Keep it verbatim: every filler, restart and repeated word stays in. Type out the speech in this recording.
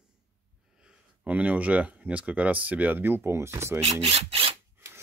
Он мне уже несколько раз себе отбил полностью свои деньги.